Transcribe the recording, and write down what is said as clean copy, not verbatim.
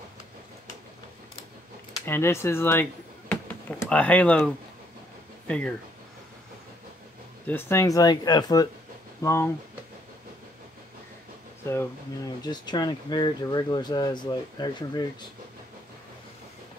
And this is like a Halo figure. This thing's like a foot long. So, you know, just trying to compare it to regular size like action figures.